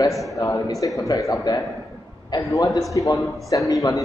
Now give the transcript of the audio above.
The Mistake contract is up there. Everyone just keep on send me money.